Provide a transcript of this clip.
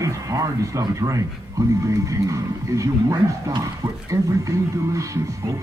It's hard to stop a train. Honey Baked Ham is your one stop for everything delicious.